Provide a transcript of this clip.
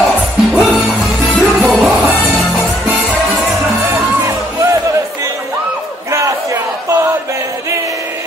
Grupo Bomba. Puedo decir gracias por venir.